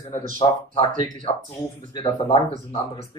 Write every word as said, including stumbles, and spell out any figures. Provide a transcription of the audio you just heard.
Wenn er das schafft, tagtäglich abzurufen, das wird er verlangt, das ist ein anderes